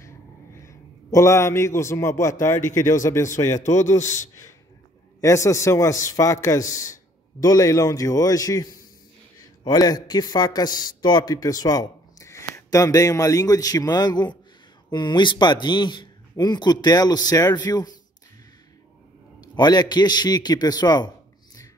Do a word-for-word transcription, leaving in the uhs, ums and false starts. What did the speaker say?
Olá amigos, uma boa tarde, que Deus abençoe a todos. Essas são as facas do leilão de hoje. Olha que facas top, pessoal. Também uma língua de chimango, um espadim, um cutelo sérvio. Olha que chique, pessoal.